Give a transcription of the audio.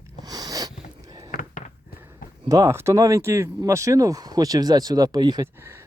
Да, хто новенький машину хоче взяти сюди поїхати.